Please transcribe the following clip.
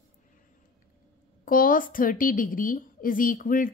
Cos 30 degree is equal